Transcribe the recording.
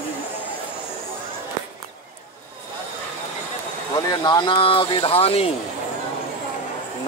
बोलिए नाना विधानी।